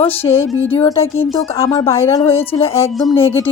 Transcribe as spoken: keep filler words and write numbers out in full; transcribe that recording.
সেই ভিডিওটা কিন্তু আমার ভাইরাল হয়েছিল একদম নেগেটিভ।